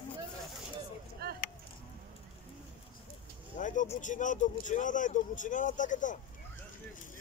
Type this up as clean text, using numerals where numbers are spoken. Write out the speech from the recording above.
Дай дълбочина, дълбочина, дай дълбочина на атаката.